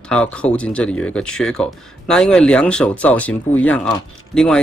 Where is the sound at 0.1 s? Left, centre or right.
Centre.